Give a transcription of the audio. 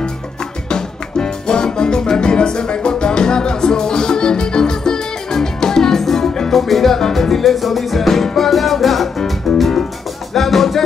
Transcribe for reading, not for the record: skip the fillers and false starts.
Cuando tú me miras se me corta la razón. Tus latidos aceleran mi corazón. En tu mirada el silencio dice mi palabra. La noche.